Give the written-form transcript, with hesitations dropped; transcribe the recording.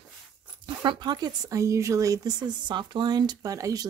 Front pockets, I usually, this is soft lined, but I usually